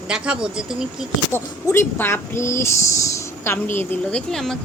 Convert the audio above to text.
দেখাবো যে তুমি কি কি। উরি বাপরে, কামড়িয়ে দিল দেখলে আমাকে।